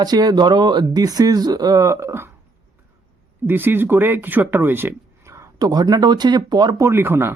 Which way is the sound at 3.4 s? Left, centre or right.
Right.